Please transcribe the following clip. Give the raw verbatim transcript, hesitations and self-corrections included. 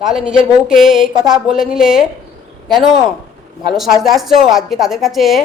তাহলে নিজের বউকে এই কথা বলে নিলে কেন? ভালো সাজতে আসছো আজকে তাদের কাছে।